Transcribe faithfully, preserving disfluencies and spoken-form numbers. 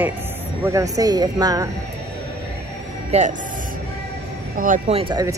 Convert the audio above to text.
We're gonna see if Matt gets a high point to overtake.